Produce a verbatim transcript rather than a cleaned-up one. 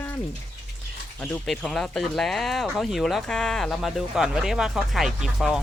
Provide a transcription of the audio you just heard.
ๆ มาดูเป็ดของเราตื่นแล้วเขาหิวแล้วค่ะ เรามาดูก่อนว่าได้ว่าเขาไข่กี่ฟอง